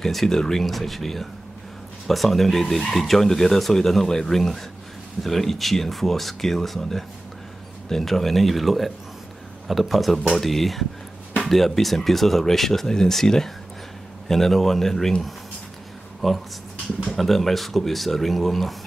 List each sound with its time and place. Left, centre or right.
0.0 s speech: centre